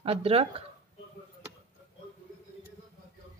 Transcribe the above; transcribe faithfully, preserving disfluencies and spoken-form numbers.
अदरक।